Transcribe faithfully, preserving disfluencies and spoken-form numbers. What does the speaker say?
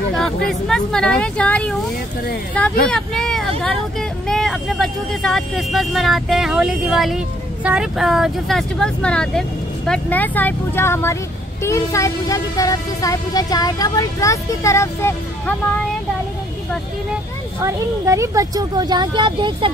Christmas मनाने जा रही हूँ। सभी अपने घरों के में अपने बच्चों के साथ क्रिसमस मनाते हैं, होली दिवाली सारे जो फेस्टिवल्स मनाते हैं। बट मैं साई पूजा, हमारी टीम साई पूजा की तरफ से, साई पूजा चैरिटेबल ट्रस्ट की तरफ से हम आए हैं डालीगंज की बस्ती में और इन गरीब बच्चों को जहाँ की आप देख सकते।